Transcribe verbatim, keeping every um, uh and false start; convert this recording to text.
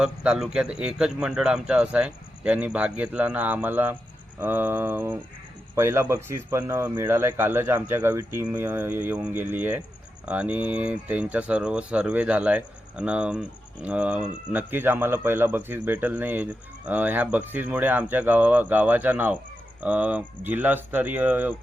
तालुक्यात एकच मंडळ आमचा असा आहे, त्यांनी भाग घेतला ना आम्हाला अ, पहिला बक्षीस पण मिळाला आहे. कालच आमच्या गावी टीम येऊन गेली आहे आणि त्यांचा सर्व सर्वे झाला आहे आणि अ, नक्कीच आम्हाला पहिला बक्षीस भेटेल नाही. अ, ह्या बक्षीसमुळे आमच्या गावा गावाचं नाव अ, जिल्हास्तरीय.